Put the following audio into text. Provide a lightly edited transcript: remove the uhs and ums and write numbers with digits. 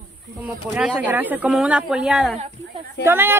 Como poleada. Gracias, gracias. Como una poleada. Tomen.